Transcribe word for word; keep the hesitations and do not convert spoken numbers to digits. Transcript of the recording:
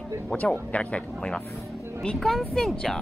お茶をいただきたいと思います。みかん煎茶。